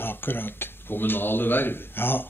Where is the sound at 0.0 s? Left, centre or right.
Left.